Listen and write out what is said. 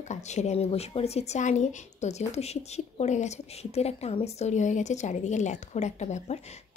কাজ সেরে আমি বসে পড়েছি চা নিয়ে। তো যেহেতু শীত শীত পড়ে গেছে, শীতের একটা আমেজ তৈরি হয়ে গেছে, চারিদিকে ল্যাথখোর একটা ব্যাপার।